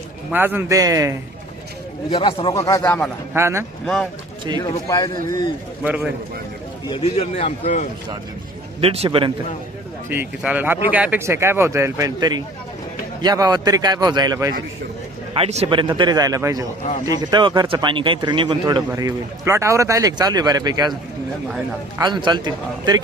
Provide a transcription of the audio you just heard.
मग अजून ते उद्या रस्ता रोका करायचा आम्हाला. हा ना. मग ठीक आहे. रुपये नाही. बरोबर आहे. डिझेल नाही आमचं. 150 पर्यंत. ठीक आहे, चालेल. आपली काय अपेक्षा आहे? काय भाव जायला पाहिजे तरी या भावात? तरी काय भाव जायला पाहिजे? 250 पर्यंत तरी जायला पाहिजे हो. ठीक आहे, तेव्हा खर्च पाणी काहीतरी निघून थोडंफार हे होईल. प्लॉट आवरत आले का? चालू आहे बऱ्यापैकी अजून? आहे ना. अजून चालतील तरी.